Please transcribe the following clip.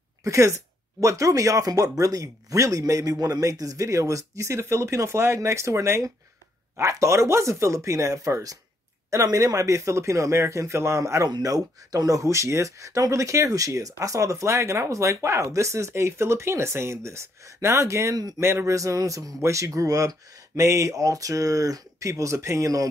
Because what threw me off and what really, really made me want to make this video was, you see the Filipino flag next to her name? I thought it was a Filipina at first. And I mean, it might be a Filipino-American, Philam. I don't know. Don't know who she is. Don't really care who she is. I saw the flag and I was like, wow, this is a Filipina saying this. Now, again, mannerisms, the way she grew up, may alter people's opinion on